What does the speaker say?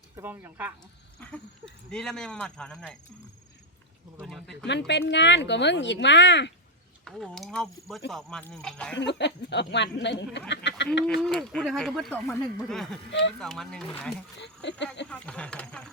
จะมองอย่างข้าง ดีแล้วมันยังมามัดเขาน้ำไหน มันเป็นงานกว่ามึงอีกมา โอ้โหเฮาเบิดตอกมัดหนึ่งคนไหน ออกมัดหนึ่ง กูเดี๋ยวให้ก็เบิดตอกมาหนึ่งบ่ถูก เบิดตอกมัดหนึ่งคนไหน